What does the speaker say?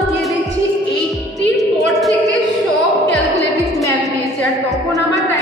গিয়ে দেখছি 80-র পর থেকে সব ক্যালকুলেটিভ ম্যাথ দিয়েছে, আর তখন আমার।